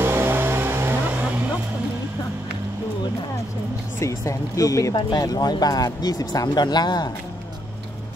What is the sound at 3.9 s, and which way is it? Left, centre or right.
Speech, left.